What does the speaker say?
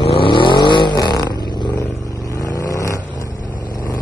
(no speech)